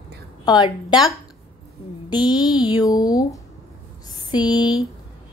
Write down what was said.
A duck, D U C.